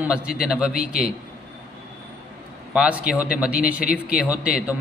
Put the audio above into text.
मस्जिद नबवी के पास के होते, मदीने शरीफ के होते, तो।